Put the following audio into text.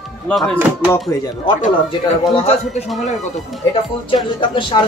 Lock হয়ে যাবে। Lock হয়ে যাবে, অটো লক যেটা বলা হয়। হতে সময় লাগে কতক্ষণ? এটা ফুল চার্জ হতে আপনার সাড়ে